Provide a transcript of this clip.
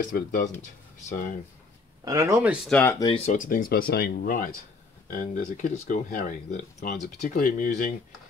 But it doesn't. So, and I normally start these sorts of things by saying right. And there's a kid at school, Harry, that finds it particularly amusing.